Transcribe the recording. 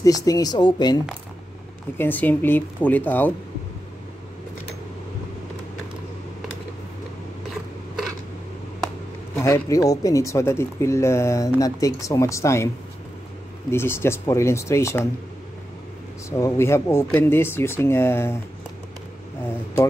This thing is open, you can simply pull it out. I have pre-opened it so that it will not take so much time. This is just for illustration. So we have opened this using a Torx.